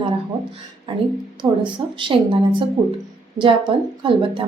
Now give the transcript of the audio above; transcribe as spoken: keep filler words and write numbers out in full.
आहोत आणि थोडंसं शेंगदाण्याचं कूट, जे आपण खलबत्त्या.